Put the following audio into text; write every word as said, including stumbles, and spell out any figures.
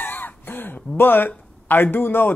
But I do know.